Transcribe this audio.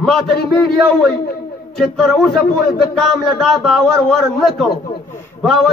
ما ته میډیا وایي چې تر اوسه پورې د قام له دا باور ور نه کړ. باور.